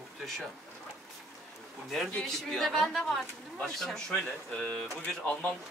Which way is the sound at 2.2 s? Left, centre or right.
Centre.